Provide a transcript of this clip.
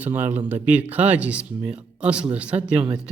Ağırlığında bir K cismi asılırsa dinamometre.